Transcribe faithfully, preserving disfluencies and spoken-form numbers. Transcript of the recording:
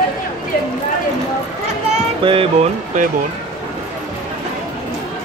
P bốn, P bốn.